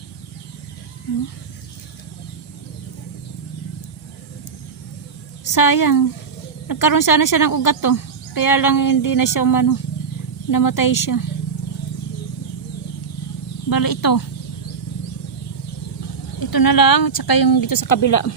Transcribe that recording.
Sayang. Nagkaroon sana siya ng ugat to. Kaya lang hindi na siya umano. Namatay siya. Bale ito. Ito na lang. At saka yung dito sa kabila.